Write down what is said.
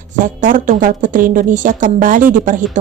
Sektor tunggal putri Indonesia kembali diperhitungkan.